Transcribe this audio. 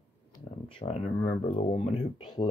I'm trying to remember the woman who